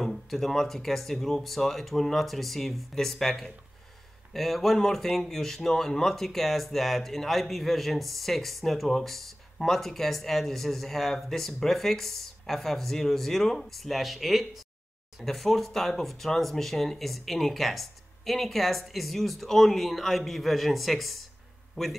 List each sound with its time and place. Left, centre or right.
0.0 s speech: centre